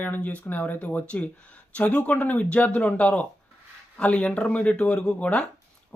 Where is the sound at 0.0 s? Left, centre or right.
Left.